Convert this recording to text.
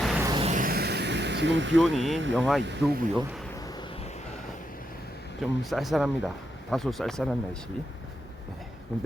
지금 기온이 영하 2도고요. 좀 쌀쌀합니다. 다소 쌀쌀한 날씨. 네, 근데.